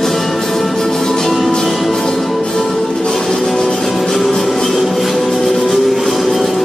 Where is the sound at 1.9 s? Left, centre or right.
Centre.